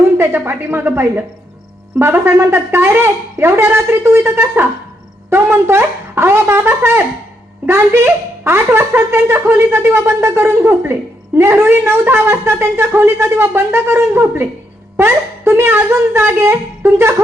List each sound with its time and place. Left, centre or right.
0.2 s a woman's voice: right